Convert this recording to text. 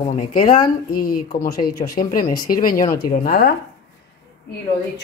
Cómo me quedan y, como os he dicho siempre, me sirven, yo no tiro nada. Y lo dicho.